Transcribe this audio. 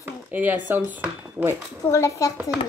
Et il y a ça en dessous, ouais. Pour la faire tenir.